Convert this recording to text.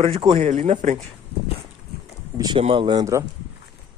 Hora de correr ali na frente. O bicho é malandro, ó.